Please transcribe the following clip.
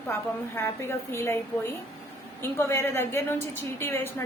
పాపం హ్యాపీగా ఫీల్ అయిపోయి ఇంకో వేరే దగ్గర నుంచి చీటీ వేసిన.